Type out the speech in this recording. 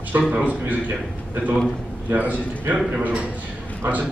Что-то на русском языке. Это вот я российский пример привожу. Значит,